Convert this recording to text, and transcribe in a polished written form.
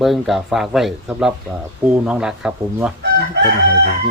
เบิ่งก็ฝากไว้สำหรับปู่น้องรักครับผมเนาะเพิ่นให้